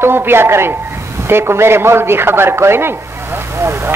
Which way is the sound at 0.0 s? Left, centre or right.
Right.